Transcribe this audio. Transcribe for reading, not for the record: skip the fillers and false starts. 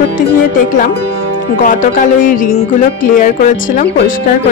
করতে গিয়ে দেখলাম গতকাল ওই রিংগুলো ক্লিয়ার করেছিলাম, পরিষ্কার।